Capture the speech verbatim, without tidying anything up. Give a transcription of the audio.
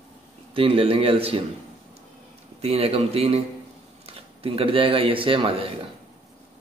तीन ले लेंगे L C M, तीन एकम तीन है, तीन कट जाएगा, ये सेम आ जाएगा।